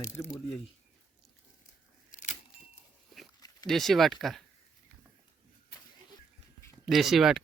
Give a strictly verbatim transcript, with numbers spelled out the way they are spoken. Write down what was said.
બોલી. દેશી વાટકા, દેશી વાટકા.